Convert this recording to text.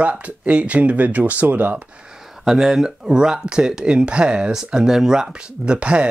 Wrapped each individual sword up and then wrapped it in pairs and then wrapped the pair.